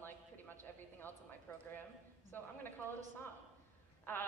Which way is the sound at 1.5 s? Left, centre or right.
Left.